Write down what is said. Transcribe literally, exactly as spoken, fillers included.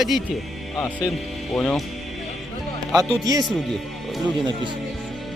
Идите. А, сын, понял. А тут есть люди? Люди написано.